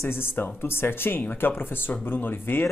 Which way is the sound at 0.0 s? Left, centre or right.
Left.